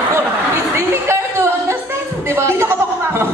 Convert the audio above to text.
It's difficult to understand, di ba? Dito ka ba kumakain?